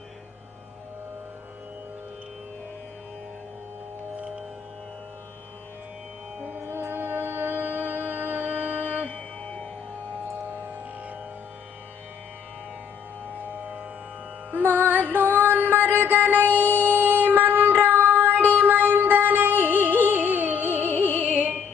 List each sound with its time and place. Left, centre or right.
6.7 s music: right
14.5 s music: right
16.6 s music: left
16.9 s music: right
21.1 s music: left